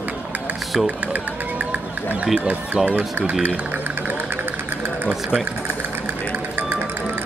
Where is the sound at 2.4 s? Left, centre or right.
Right.